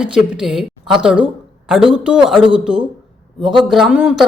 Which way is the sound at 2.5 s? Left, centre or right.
Centre.